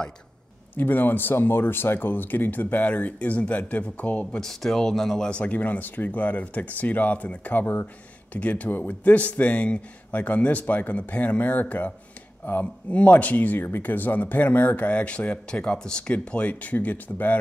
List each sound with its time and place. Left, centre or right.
0.7 s speech: left
4.4 s speech: centre
5.3 s speech: left
7.6 s speech: left
8.3 s speech: left